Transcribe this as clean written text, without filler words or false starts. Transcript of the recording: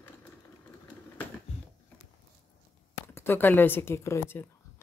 Кто колесики крутит?